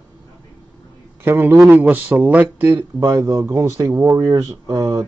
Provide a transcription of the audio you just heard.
Kevon Looney was selected by the Golden State Warriors.